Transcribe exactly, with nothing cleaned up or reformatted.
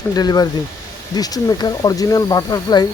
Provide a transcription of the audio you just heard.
Delivery দিই। Distro maker original butterfly.